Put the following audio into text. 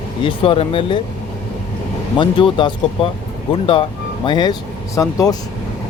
Eshwar MLA, Manju Daskoppa, Gunda Mahesh, Santosh.